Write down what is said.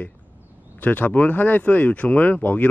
제 잡은 하늘소의 유충을 먹이로.